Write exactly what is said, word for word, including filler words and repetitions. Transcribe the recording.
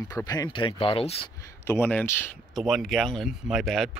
Propane tank bottles, the one inch, the one gallon, my bad,